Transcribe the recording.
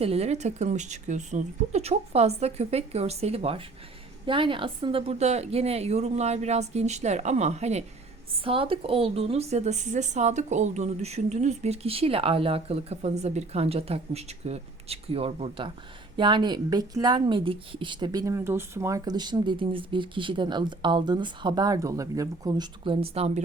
Meselelere takılmış çıkıyorsunuz. Burada çok fazla köpek görseli var. Yani aslında burada gene yorumlar biraz genişler ama hani sadık olduğunuz ya da size sadık olduğunu düşündüğünüz bir kişiyle alakalı kafanıza bir kanca takmış çıkıyor burada. Yani beklenmedik, işte benim dostum, arkadaşım dediğiniz bir kişiden aldığınız haber de olabilir. Bu konuştuklarınızdan biri.